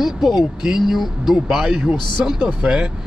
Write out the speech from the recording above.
Um pouquinho do bairro Santa Fé.